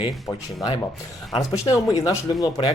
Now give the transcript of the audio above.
Починаємо. А розпочнемо ми із нашого улюбленого проекту.